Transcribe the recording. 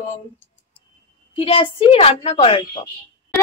ফিরে আসছি রান্না করার পর।